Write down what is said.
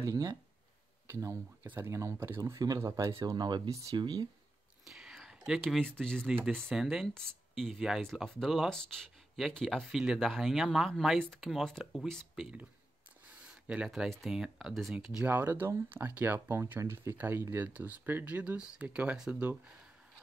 Linha, que essa linha não apareceu no filme, ela só apareceu na webseries. E aqui vem escrito Disney Descendants e The Isle of the Lost. E aqui a filha da Rainha Má, mas que mostra o espelho. E ali atrás tem o desenho aqui de Auradon. Aqui é a ponte onde fica a Ilha dos Perdidos. E aqui é o resto do